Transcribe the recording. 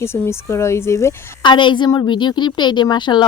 কিছু মিস করা হয়ে যাবে। আর এই যে মোর ভিডিও ক্লিপটা, এইটা মাশাআল্লাহ।